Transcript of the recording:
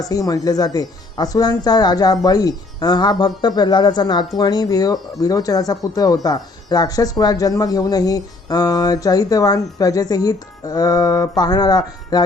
असेही म्हटले जाते. असुरांचा राजा बळी हा भक्त प्रल्हादाचा नातू आणि विरोचनाचा पुत्र होता. राक्षस कुळात जन्म घेऊनही चरित्रवान, प्रजेचे हित पाहणारा.